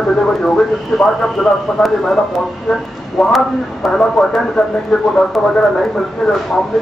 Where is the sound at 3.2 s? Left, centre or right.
Centre.